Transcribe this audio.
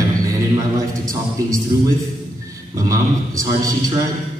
Have a man in my life to talk things through with. My mom, as hard as she tried,